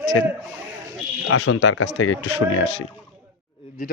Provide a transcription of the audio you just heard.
আসুন তার কাছ থেকে একটু শুনে আসি। যেটা।